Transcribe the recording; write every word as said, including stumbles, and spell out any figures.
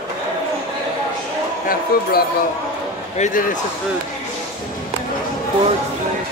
Got food brought about. Very delicious food. Forks, plates.